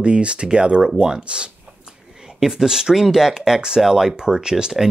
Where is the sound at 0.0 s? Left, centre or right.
Right.